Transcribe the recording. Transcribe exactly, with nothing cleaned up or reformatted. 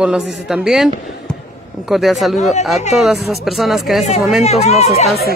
Nos dice también. Un cordial saludo a todas esas personas que en estos momentos nos están siguiendo.